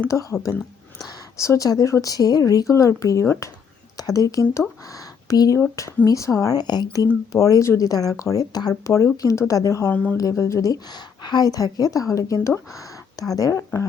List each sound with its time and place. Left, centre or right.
0.1 s a woman's voice: left
1.4 s a woman's voice: left
3.9 s speech: left
4.9 s a sound: left
6.1 s a woman's voice: left
7.3 s a woman's voice: left
8.8 s a woman's voice: left
9.9 s speech: centre
10.2 s a woman's voice: left